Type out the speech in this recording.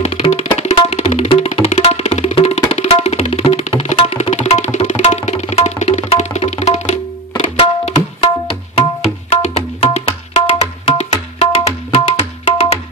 (no speech)